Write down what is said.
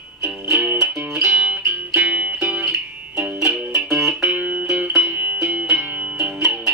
(no speech)